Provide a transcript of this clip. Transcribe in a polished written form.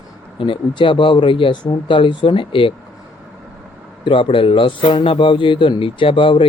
અને ઊંચા ભાવ રહ્યા 4701. મિત્રો, આપણે લસણના ભાવ જોઈએ તો નીચા ભાવ.